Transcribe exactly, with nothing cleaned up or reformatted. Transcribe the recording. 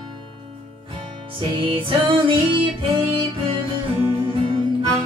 Say it's only a paper moon.